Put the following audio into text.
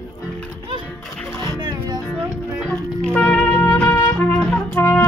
We are so grateful.